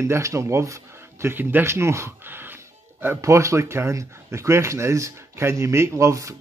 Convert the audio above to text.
Conditional love to conditional it possibly can. The question is, can you make love?